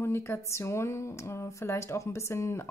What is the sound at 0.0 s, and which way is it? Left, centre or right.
Speech, left.